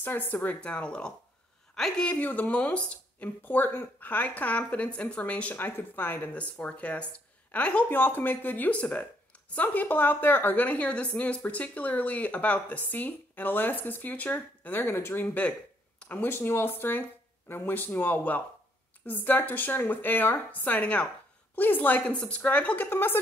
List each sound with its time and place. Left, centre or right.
0.0 s a woman's voice: left